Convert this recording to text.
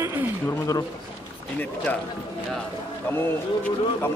Mundur, mundur. Ini pecah. Ya. Kamu.